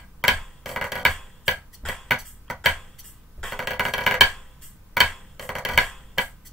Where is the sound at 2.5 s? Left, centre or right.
Centre.